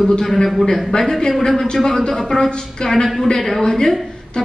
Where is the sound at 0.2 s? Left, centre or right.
Centre.